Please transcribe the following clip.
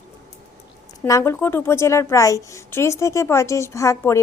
নাঙ্গলকোট উপজেলার প্রায় 30 থেকে 35 ভাগ।